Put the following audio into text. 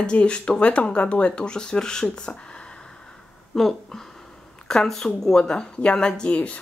Надеюсь, что в этом году это уже свершится. Ну, к концу года, я надеюсь.